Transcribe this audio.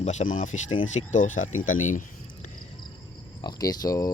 Ba sa mga pesting insekto sa ating tanim. Okay, so.